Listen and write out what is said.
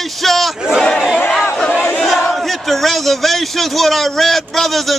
Hit the reservations with our red brothers and